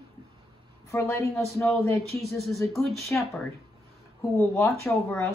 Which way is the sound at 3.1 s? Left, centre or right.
Centre.